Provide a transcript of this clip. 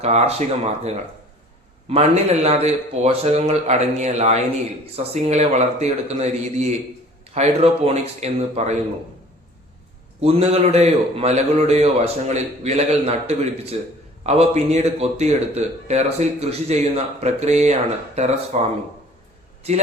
കാർഷിക മാർഗങ്ങൾ. മണ്ണിലല്ലാതെ പോഷകങ്ങൾ അടങ്ങിയ ലായനിയിൽ സസ്യങ്ങളെ വളർത്തിയെടുക്കുന്ന രീതിയെ ഹൈഡ്രോപോണിക്സ് എന്ന് പറയുന്നു. കുന്നുകളുടെയോ മലകളുടെയോ വശങ്ങളിൽ വിളകൾ നട്ടുപിടിപ്പിച്ച് അവ പിന്നീട് കൊത്തിയെടുത്ത് ടെറസിൽ കൃഷി ചെയ്യുന്ന പ്രക്രിയയാണ് ടെറസ് ഫാമിംഗ്. ചില